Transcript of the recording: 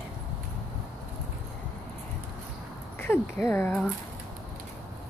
Good girl.